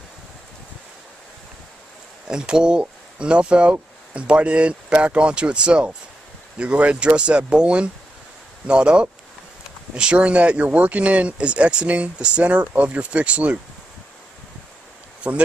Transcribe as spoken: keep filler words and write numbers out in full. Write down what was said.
and pull enough out and bite it back onto itself. You go ahead and dress that bowline knot up, ensuring that your working end is exiting the center of your fixed loop. From there,